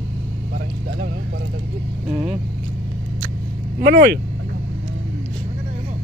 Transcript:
Parang isda lang, no? Parang danggit. Manoy.